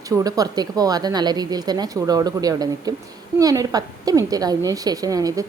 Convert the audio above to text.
ചൂട് പുറത്തേക്ക് പോകാതെ നല്ല രീതിയിൽ തന്നെ ചൂടോട് കൂടി അവിടെ നിൽക്കും. ഇനി ഞാനൊരു 10 മിനിറ്റ് കഴിഞ്ഞതിന് ശേഷം ഞാനിത്